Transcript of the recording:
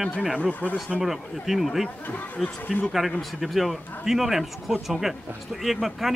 चाहिँ हाम्रो प्रदेश नम्बर 3 हुँदै यो 3को कार्यक्रम सिद्धेपछि अब 3मा पनि हामी खोज्छौँ क्या, जस्तो एकमा कहाँ।